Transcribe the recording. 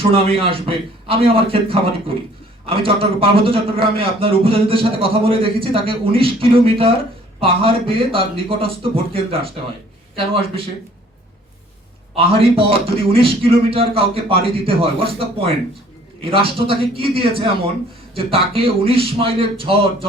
Tsunami আসবে, আমি আমার ক্ষেত খামারি করি। আমি পার্বত্য চট্টগ্রামে আপনার উপজাতিদের সাথে কথা বলে দেখেছি, তাকে 19 কিলোমিটার পাহাড় বেয়ে তার নিকটস্থ ভোট কেন্দ্রে আসতে হয়। কেন আসবে সে? পাহাড়ি পথ যদি 19 কিলোমিটার কাউকে পাড়ি দিতে হয়, what's the point? এই রাষ্ট্র তাকে কি দিয়েছে এমন যে তাকে 19 মাইলের ঝড়?